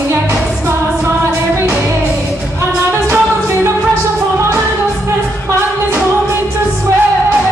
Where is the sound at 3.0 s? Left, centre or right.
Right.